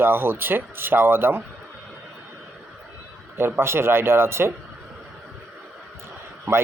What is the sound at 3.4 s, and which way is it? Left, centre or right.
Speech, right.